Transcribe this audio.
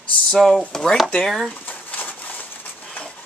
So, right there,